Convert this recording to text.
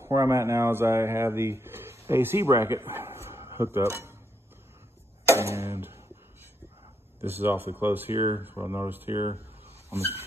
Where I'm at now is I have the AC bracket hooked up, and this is awfully close here. That's what I noticed here on this.